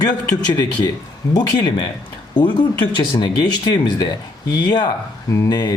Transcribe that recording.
Göktürkçedeki bu kelime Uygur Türkçesine geçtiğimizde ya N.